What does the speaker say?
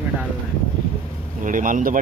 में डालना है। थोड़ी मालूम तो.